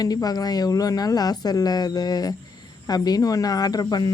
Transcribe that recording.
பண்ணி பார்க்கலாம், எவ்வளோ நாள் ஆசை இல்லை அது அப்படின்னு ஒன்று ஆர்டர் பண்ணோம்.